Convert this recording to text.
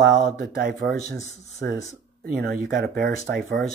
While the divergences, you know, you got a bearish divergence.